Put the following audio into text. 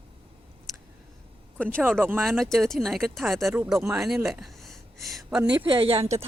คนชอบดอกไม้เนาะเจอที่ไหนก็ถ่ายแต่รูปดอกไม้นี่แหละ วันนี้พยายามจะ